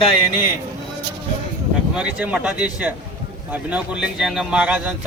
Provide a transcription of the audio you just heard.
यांनी रखमारीचे मठाधीश अभिनव गुरुलिंग जंगम महाराजांचा.